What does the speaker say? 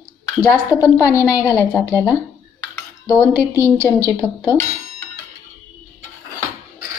जास्त पण पाणी नाही घालायचं आपल्याला, 2 ते 3 चमचे फक्त.